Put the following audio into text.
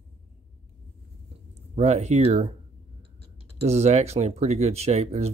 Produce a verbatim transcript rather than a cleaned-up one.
Right here, this is actually in pretty good shape. There's